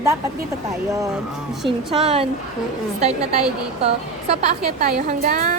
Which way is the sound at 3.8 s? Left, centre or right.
Centre.